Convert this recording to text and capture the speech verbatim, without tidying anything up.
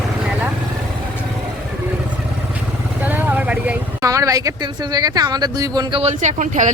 মেলা। চলো আবার বাড়ি যাই। আমার বাইকের তেল শেষ হয়ে গেছে, আমাদের দুই বোনকে বলছে এখন ঠেলা।